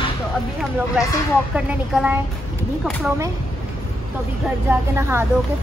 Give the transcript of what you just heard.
तो अभी हम लोग वैसे ही वॉक करने निकल आए इन्हीं कपड़ों में। तो अभी घर जाके नहा धो के।